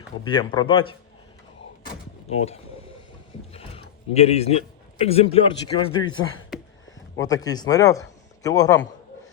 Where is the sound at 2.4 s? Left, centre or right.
Left.